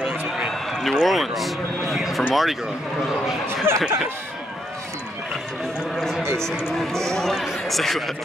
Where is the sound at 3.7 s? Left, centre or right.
Right.